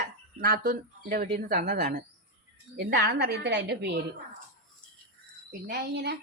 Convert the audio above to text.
നാത്തൂന്റെ വീട്ടിൽ നിന്ന് തന്നതാണ്. എന്താണെന്നറിയത്തില്ല അതിന്റെ പേര്. പിന്നെ ഇങ്ങനെ.